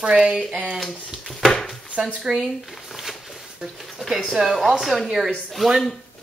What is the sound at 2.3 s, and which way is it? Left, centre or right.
Speech, centre.